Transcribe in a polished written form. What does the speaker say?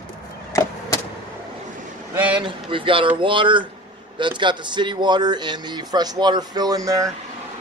Then we've got our water. That's got the city water and the fresh water fill in there.